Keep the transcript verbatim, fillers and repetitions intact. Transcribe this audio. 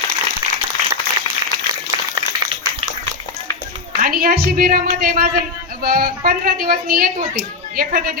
आणि ह्या शिबिरामध्ये माझं पंधरा दिवस मी येत होते, एखाद्या.